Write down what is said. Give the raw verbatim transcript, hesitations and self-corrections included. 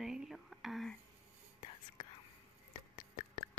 Arreglo a Tascam.